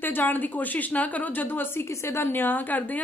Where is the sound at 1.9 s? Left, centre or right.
Left.